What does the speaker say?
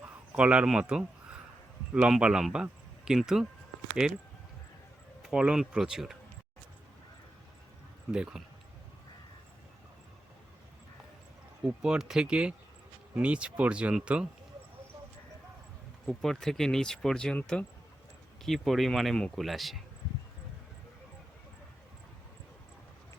কলার মতো লম্বা লম্বা, কিন্তু এর ফলন প্রচুর। দেখুন, উপর থেকে নিচ পর্যন্ত, উপর থেকে নিচ পর্যন্ত কি পরিমাণে মুকুল আসে।